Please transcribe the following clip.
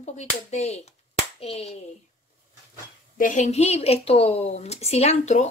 Un poquito de jengibre, cilantro.